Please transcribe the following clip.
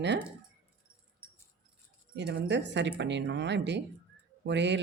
இதை வந்து சரி பண்ணிடணும். இப்படி ஒரே.